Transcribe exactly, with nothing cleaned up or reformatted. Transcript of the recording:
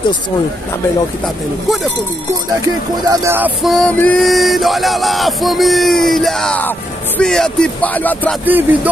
Teu sonho na melhor que tá tendo. Cuida comigo. Cuida aqui, cuida minha família. Olha lá, família. Fiat Palio Atrativo.